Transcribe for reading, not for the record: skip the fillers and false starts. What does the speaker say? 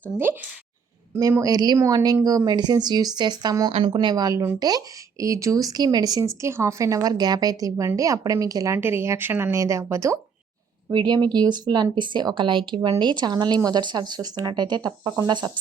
మేము early morning medicines use చేస్తాము అనుకునే వాళ్ళు ఉంటే ఈ జ్యూస్కి మెడిసిన్స్కి half an hour gap అయితే ఇవ్వండి. అప్పుడే మీకు ఎలాంటి రియాక్షన్ అనేది అవ్వదు. వీడియో మీకు యూస్ఫుల్ అనిపిస్తే ఒక లైక్ ఇవ్వండి. ఛానల్ని మొదటిసారి చూస్తున్నట్టయితే తప్పకుండా.